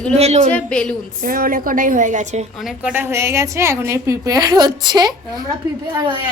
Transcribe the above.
এগুলো হচ্ছে বেলুনস। হ্যাঁ, অনেক কটাই হয়ে গেছে। অনেক কটা হয়ে গেছে, এখন এর প্রিপেয়ার হচ্ছে। আমরা প্রিপেয়ার হয়ে।